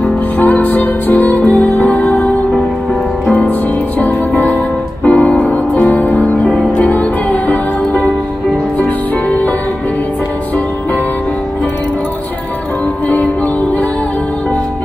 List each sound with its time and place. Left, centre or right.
0.0 s music: centre
5.9 s music: left